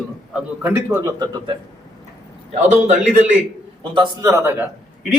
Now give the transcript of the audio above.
ಅದು ಖಂಡಿತವಾಗ್ಲೂ ತಟ್ಟುತ್ತೆ. ಯಾವುದೋ ಒಂದು ಹಳ್ಳಿದಲ್ಲಿ ಒಂದು ತಹಸೀಲ್ದಾರ್ ಆದಾಗ ಇಡೀ.